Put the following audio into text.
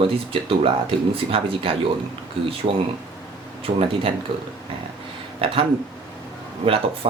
วันที่ 17 ตุลาถึง 15 พฤศจิกายน คือช่วงนั้นที่ท่านเกิดนะฮะแต่ท่าน เวลาตกฟ